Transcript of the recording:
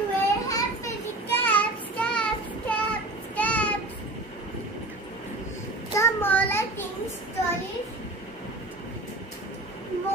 Happily caps, caps, caps, caps. Come on, stories.